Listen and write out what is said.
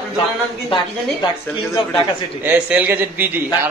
দোকানের নাম কি জানি? The king of Dhaka city. Sell gadget BD.